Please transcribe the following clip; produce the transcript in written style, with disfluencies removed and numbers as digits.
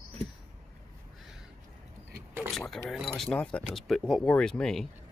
Looks like a very nice knife, that does, but what worries me